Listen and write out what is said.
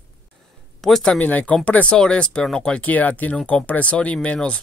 Pues también hay compresores, pero no cualquiera tiene un compresor y menos.